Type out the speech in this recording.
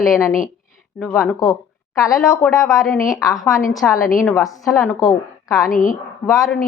లేనని నువ్వు అనుకో. కలలో కూడా వారిని ఆహ్వానించాలని నువ్వు అస్సలు అనుకోవు. కానీ వారు నీ